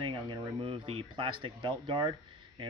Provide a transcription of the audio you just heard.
I'm going to remove the plastic belt guard, and